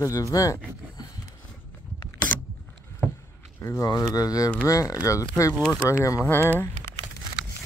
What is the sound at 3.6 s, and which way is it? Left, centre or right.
Speech, left.